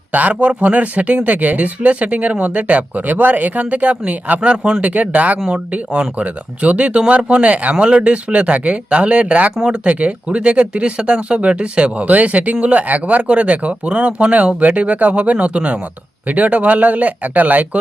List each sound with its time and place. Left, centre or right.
0.1 s speech: right